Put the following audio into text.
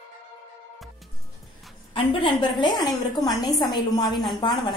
அன்பு நண்பர்களே, அனைவருக்கும் அன்னை சமையல் உமாவின் அன்பான வணக்கம்.